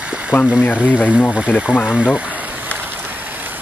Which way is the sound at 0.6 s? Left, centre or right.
Left.